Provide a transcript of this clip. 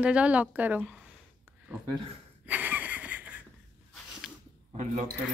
अंदर जाओ, लॉक करो। और फिर अनलॉक करो।